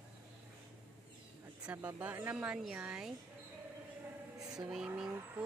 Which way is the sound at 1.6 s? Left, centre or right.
Right.